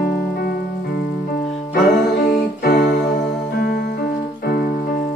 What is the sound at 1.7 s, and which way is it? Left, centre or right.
Music, left.